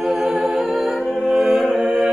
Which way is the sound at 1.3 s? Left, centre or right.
Centre.